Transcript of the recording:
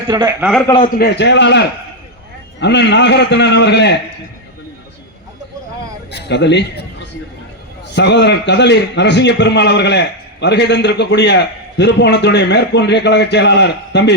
நகர்கழகத்தினுடைய செயலாளர் அண்ணன் நாகரத்னன் அவர்களே, கதலி சகோதரர் கதலி நரசிங்க பெருமாள் அவர்களே, வருகை தந்திருக்கக்கூடிய திருப்புவனத்துடைய மேற்கு ஒன்றிய கழக செயலாளர் தம்பி.